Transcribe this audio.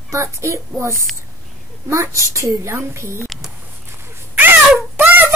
But it was much too lumpy. Ow!